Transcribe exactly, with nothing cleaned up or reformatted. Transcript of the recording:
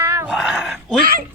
ว้าอุ้ย